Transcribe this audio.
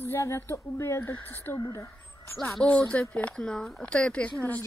Jak to umyjem, tak to z toho bude. O, to je pěkná. To je pěkný.